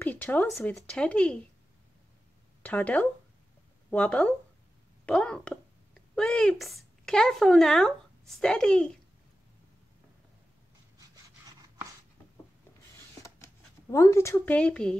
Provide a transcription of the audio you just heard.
Toes with Teddy. Toddle, wobble, bump, whoops, careful now, steady. One little baby